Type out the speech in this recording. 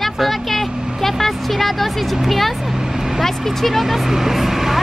Ela fala que é fácil tirar doce de criança, mas que tirou doce dos pais.